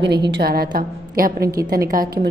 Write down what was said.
भी नहीं जा रहा था। यहाँ पर अंकिता ने कहा कि।